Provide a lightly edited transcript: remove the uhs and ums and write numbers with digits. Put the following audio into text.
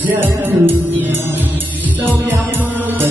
Dám thương nhau đâu dám mơ.